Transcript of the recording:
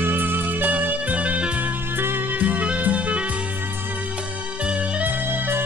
(no speech)